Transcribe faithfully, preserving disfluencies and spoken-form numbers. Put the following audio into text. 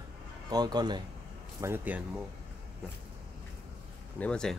Coi con này bao nhiêu tiền mua. Nếu mà rẻ.